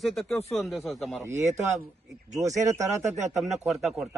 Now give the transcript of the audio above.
છે તો કેવો શું સંદેશો છે તમારો? એ તો જોશે ને તરત જ તમને ખોરતા ખોરતા.